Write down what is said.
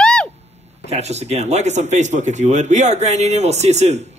Catch us again. Like us on Facebook if you would. We are Grand Union. We'll see you soon.